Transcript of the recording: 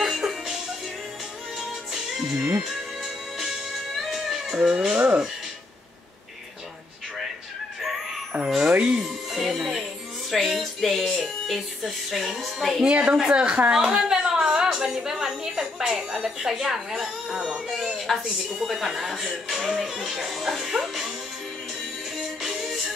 อื้อหือเออ เอ้ยชื่อนะ Strange Day It's a strange day เนี่ยต้องเจอใคร อ๋อมันเป็นประมาณว่าวันนี้เป็นวันที่แปลกๆอะไรสักอย่างนี่แหละ อ้าวเหรอเอาสิ่งที่กูพูดไปก่อนนะคือไม่เกี่ยว